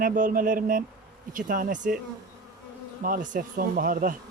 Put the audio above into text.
Bölmelerimden iki tanesi maalesef sonbaharda.